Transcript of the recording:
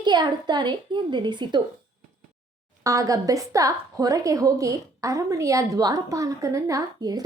ಆಡುತ್ತಾನೆ ಎಂದೆನಿಸಿತು. ಆಗ ಬೆಸ್ತ ಹೊರಗೆ ಹೋಗಿ ಅರಮನೆಯ ದ್ವಾರಪಾಲಕನನ್ನ ಎಳೆದು.